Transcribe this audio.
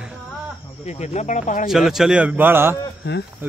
ये कितना बड़ा पहाड़ है। चलो चलिए, अभी बड़ा।